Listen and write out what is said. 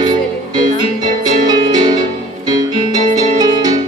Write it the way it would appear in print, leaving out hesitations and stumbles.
(no speech)